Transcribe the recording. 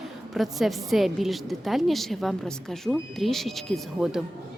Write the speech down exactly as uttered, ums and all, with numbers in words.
Про це все більш детальніше вам розкажу трішечки згодом.